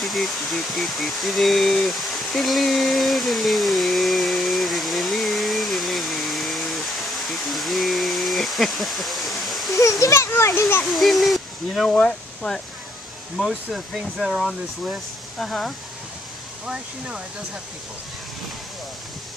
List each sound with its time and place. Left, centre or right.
0.0 s a sound: centre
9.8 s a child's voice: left
10.8 s speech: centre
11.9 s speech: centre
13.4 s speech: centre
16.6 s speech: centre